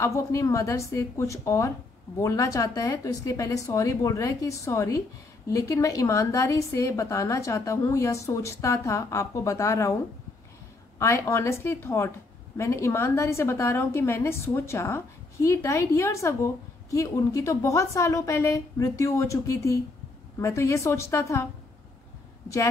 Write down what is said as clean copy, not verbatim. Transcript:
अब वो अपनी मदर से कुछ और बोलना चाहता है, तो इसलिए पहले सॉरी बोल रहा है कि सॉरी, लेकिन मैं ईमानदारी से बताना चाहता हूँ या सोचता था, आपको बता रहा हूँ। I honestly thought, मैंने ईमानदारी से बता रहा हूँ कि मैंने सोचा, he died years ago, कि उनकी तो बहुत सालों पहले मृत्यु हो चुकी थी, मैं तो ये सोचता था। जैक।